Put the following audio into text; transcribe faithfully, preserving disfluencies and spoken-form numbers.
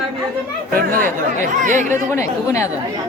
फ्रंटमध्ये येतो. घे, ये इकडे, तू पण आहे, तू पण आहे आता.